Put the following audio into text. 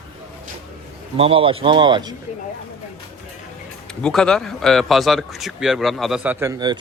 Mama watch, mama watch. Bu kadar. Pazar küçük bir yer buranın. Ada zaten.